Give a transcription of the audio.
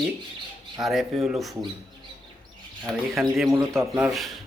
আর F হলো ফুল। আর এখান দিয়ে মূলত আপনার